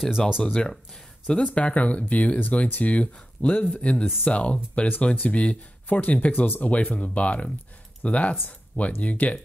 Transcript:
Is also 0. So this background view is going to live in the cell, but it's going to be 14 pixels away from the bottom. So that's what you get.